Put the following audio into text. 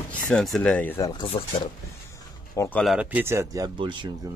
Ikkisi ham sizlarga sal qiziqtirib. Orqalari pechat gap bo'lishi mumkin.